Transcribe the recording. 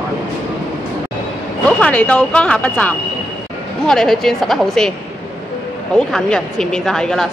好快嚟到崗廈北站，咁我哋去轉11號線，好近嘅，前面就係㗎啦。